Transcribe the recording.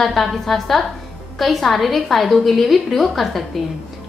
के साथ साथ कई शारीरिक फायदों के लिए भी प्रयोग कर सकते हैं।